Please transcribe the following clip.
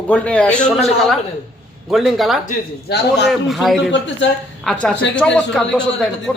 Golden সোনালী colour, golden colour. জি জি, যারা bathroom ওরে ভাই রে। সুন্দর করতে চায়, আচ্ছা আচ্ছা, চমৎকার। সেক্ষেত্রে সোনালী কালার দর্শক দেখেন।